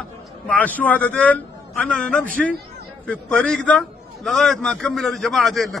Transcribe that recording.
مع الشهداء ديل أننا نمشي في الطريق ده لغاية ما نكمل الجماعة ديل.